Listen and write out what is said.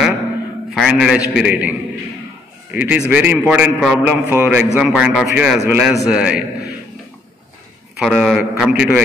500 HP rating. It is very important problem for exam point of view as well as for a competitive.